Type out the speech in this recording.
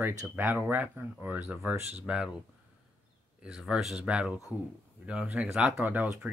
Straight to battle rapping, or is the versus battle cool? You know what I'm saying? Because I thought that was pretty.